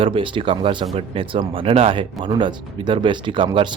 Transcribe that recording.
Vidarbha ST कामगार संघटनेचं म्हणणं आहे. म्हणूनच विदर्भ ST कामगार.